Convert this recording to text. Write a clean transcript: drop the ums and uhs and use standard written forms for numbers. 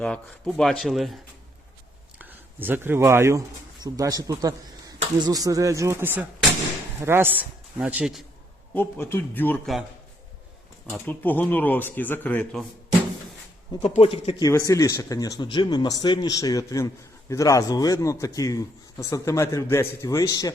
Так, побачили. Закриваю, щоб далі тут не зосереджуватися. Раз, значить, оп, а тут дюрка. А тут по-гоноровськи закрито. Ну, капотик такий веселіше, звісно. Джиммі масивніший, от він відразу видно, такий на сантиметрів 10 вище.